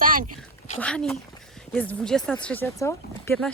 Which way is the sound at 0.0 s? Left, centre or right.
Right.